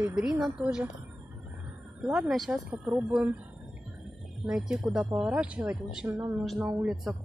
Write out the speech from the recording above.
И Грина тоже. Ладно, сейчас попробуем найти, куда поворачивать. В общем, нам нужна улица.